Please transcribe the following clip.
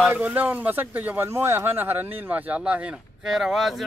يقول لهم مسكت جبل مويه هنا نهر النيل ما شاء الله، هنا خير واسع.